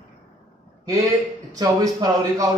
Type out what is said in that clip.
कि 24 फरवरी का।